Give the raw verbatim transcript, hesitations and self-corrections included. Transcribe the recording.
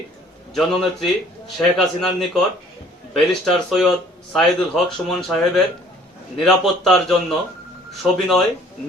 জননেত্রী শেখ হাসিনার নিকট ব্যারিস্টার সৈয়দ সায়েদুল হক সুমন সাহেবের নিরাপত্তার জন্য সবিনয়।